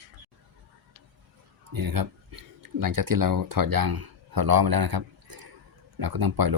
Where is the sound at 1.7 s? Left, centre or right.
Right.